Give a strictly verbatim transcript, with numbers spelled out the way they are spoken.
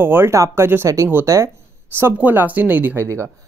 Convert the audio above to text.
Default आपका जो setting होता है सबको लास्ट सीन नहीं दिखाई देगा।